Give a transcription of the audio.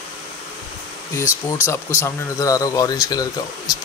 ये स्पोर्ट्स आपको सामने नज़र आ रहा होगा ऑरेंज कलर का।